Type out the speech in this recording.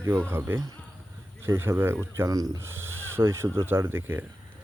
যোগ হবে, সেই হিসাবে উচ্চারণ সহি শুদ্ধতার দিকে।